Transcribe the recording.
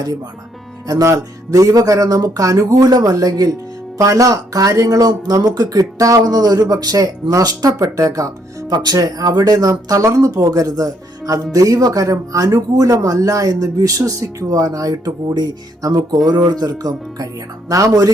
കാര്യമാണ്. എന്നാൽ ദൈവകരം നമുക്ക് അനുകൂലമല്ലെങ്കിൽ പല കാര്യങ്ങളും നമുക്ക് കിട്ടാവുന്നത് ഒരു പക്ഷേ നഷ്ടപ്പെട്ടേക്കാം. പക്ഷെ അവിടെ നാം തളർന്നു പോകരുത്. അത് ദൈവകരം അനുകൂലമല്ല എന്ന് വിശ്വസിക്കുവാനായിട്ട് കൂടി നമുക്ക് ഓരോരുത്തർക്കും കഴിയണം. നാം.